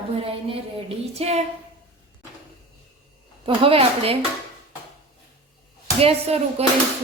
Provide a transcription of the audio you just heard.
ભરાઈને ready છે. તો હવે આપણે ગેસ શરૂ કરીશું.